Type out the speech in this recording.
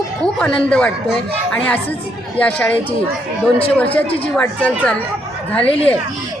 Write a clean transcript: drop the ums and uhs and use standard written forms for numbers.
खूप आनंद वाटतो आहे आणि असंच या शाळेची 200 वर्षाची जी वाटचाल झालेली आहे.